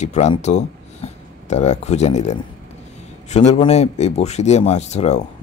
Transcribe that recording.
প্রান্ত তারা খুঁজে নিলেন। সুন্দরবনে এই বড়শি দিয়ে মাছ ধরাও